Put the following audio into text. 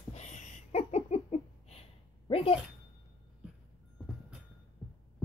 Ring it.